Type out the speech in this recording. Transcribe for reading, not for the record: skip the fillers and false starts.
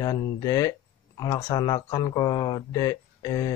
Dan D. Melaksanakan kode.